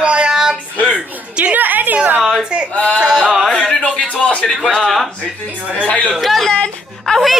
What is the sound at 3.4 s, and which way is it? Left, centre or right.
Speech, centre.